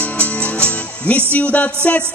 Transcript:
Mi ciudad se